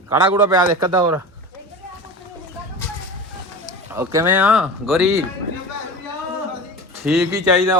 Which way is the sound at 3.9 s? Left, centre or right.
Centre.